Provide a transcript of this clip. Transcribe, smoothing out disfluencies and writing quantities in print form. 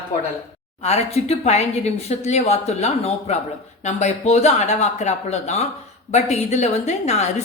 போடலை. அரைச்சிட்டு 15 நிமிஷத்துலேயே வாத்துடலாம், நோ ப்ராப்ளம். நம்ம எப்போதும் அடை வாக்குறாப்புல தான். பட் இதில் வந்து நான் அரிசி